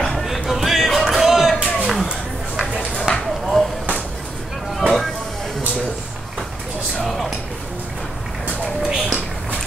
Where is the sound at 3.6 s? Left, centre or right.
Centre.